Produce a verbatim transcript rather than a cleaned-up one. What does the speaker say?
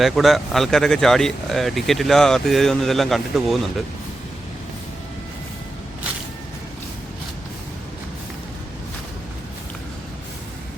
കൂടെ ആൾക്കാരൊക്കെ ചാടി ടിക്കറ്റില്ലാതെ അകത്ത് കയറി വന്ന് ഇതെല്ലാം കണ്ടിട്ട് പോകുന്നുണ്ട്.